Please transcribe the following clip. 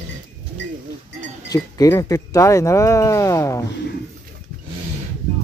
Chỉ kỹ đang tuyệt trái nữa.